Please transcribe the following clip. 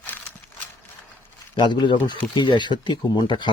গাছগুলো যখন শুকিয়ে যায় সত্যি খুব মনটা খারাপ।